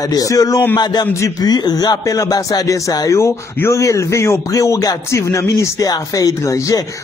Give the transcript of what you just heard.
Selon Madam Dupuy, rapèl anbasadè sa yo, yo relve yon prewogativ nan ministè afè etranjè.